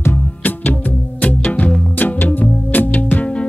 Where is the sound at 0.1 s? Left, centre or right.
Left.